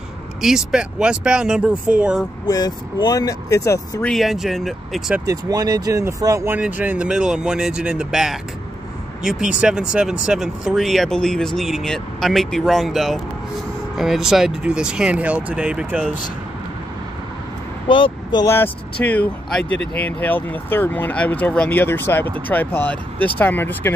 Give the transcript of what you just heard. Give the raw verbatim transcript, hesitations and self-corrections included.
Eastbound, westbound number four with one, it's a three engine, except it's one engine in the front, one engine in the middle, and one engine in the back. U P seven seven seven three, I believe, is leading it. I might be wrong, though. And I decided to do this handheld today because, well, the last two I did it handheld, and the third one I was over on the other side with the tripod. This time I'm just gonna